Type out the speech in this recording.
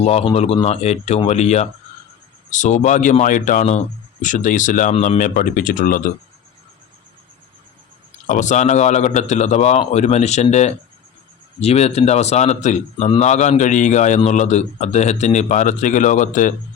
അള്ളാഹു നൽകുന്ന ഏറ്റവും വലിയ സൗഭാഗ്യമായിട്ടാണ് വിശുദ്ധ ഇസ്ലാം നമ്മെ പഠിപ്പിച്ചിട്ടുള്ളത്. അവസാന കാലഘട്ടത്തിൽ അഥവാ ഒരു മനുഷ്യന്റെ ജീവിതത്തിന്റെ അവസാനത്തിൽ നന്നാകാൻ കഴിയുക എന്നുള്ളത് അദ്ദേഹത്തിന് പാരത്രിക ലോകത്തെ.